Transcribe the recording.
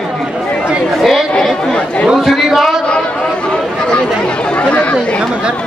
एक दूसरी बात।